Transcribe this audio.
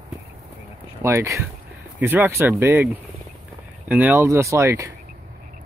Like, these rocks are big, and they all just like